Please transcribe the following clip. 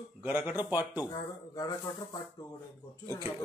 ଗାରା କଟ୍ର part 2। ଗାରା କଟ୍ର part 2 ଗୋଟେ କରୁଛୁ। Okay.